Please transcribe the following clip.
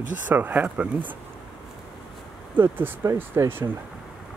It just so happens that the space station